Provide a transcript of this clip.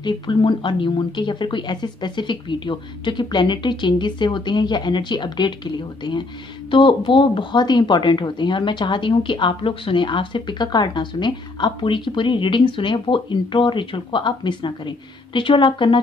Full moon और new moon के, या फिर कोई ऐसी स्पेसिफिक वीडियो जो कि प्लेनेटरी चेंजेस से होते हैं या एनर्जी अपडेट के लिए होते हैं, तो वो बहुत ही इंपॉर्टेंट होते हैं। और मैं चाहती हूँ कि आप लोग सुने, आपसे pick a card ना सुने, आप पूरी की पूरी रीडिंग सुने, वो इंट्रो और रिचुअल को आप मिस ना करें। रिचुअल आप करना।